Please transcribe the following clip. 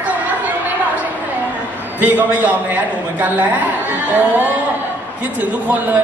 ตูมก็คิ้วไม่เบาเช่นเคยนะคะ พี่ก็ไม่ยอมแพ้หนูเหมือนกันแหละโอ้ คิดถึงทุกคนเลย